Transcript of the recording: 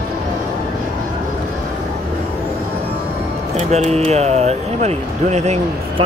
Anybody do anything fun?